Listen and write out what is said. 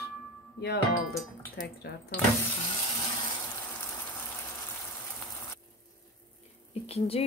Yağ aldık tekrar tavasına. İkinci.